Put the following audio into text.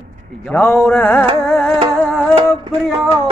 Ya Rab, bir.